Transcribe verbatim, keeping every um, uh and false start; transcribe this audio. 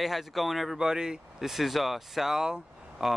Hey, how's it going, everybody? This is uh, Sal, uh,